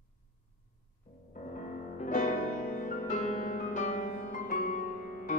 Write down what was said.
(no speech)